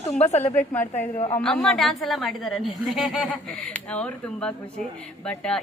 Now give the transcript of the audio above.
ತುಂಬಾ ಸೆಲೆಬ್ರೇಟ್ ಮಾಡ್ತಾ ಇದ್ರು ಅಮ್ಮ. ಅಮ್ಮ ಡ್ಯಾನ್ಸ್ ಎಲ್ಲ ಮಾಡಿದ್ದಾರೆ ನಿನ್ನೆ, ಅವರು ತುಂಬಾ ಖುಷಿ. ಬಟ್.